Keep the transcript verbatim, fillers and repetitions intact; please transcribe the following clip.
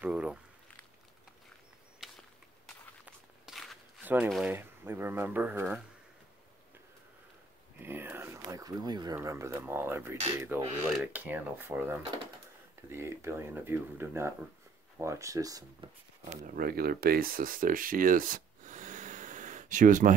Brutal. So anyway, we remember her. And like we remember them all every day, though. We light a candle for them. To the eight billion of you who do not watch this on a regular basis, there she is. She was my